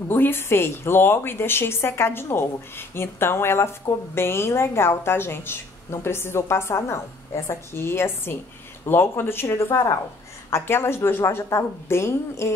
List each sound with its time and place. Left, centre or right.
0.1 s a woman's voice: left